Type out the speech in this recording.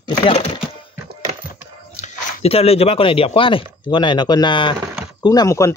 Tiếp theo lên cho bác con này đẹp quá này. Con này là con cũng là một con.